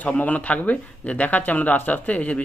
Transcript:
সম্ভাবনা থাকবে। যে দেখাচ্ছে আপনাদের আস্তে আস্তে এই যে।